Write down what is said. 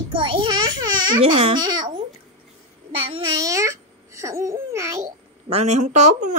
Cười ha ha. Vậy hả? Bạn này á không này. Bạn này không tốt đúng.